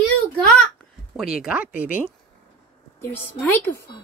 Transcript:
You got? What do you got, baby? There's microphone.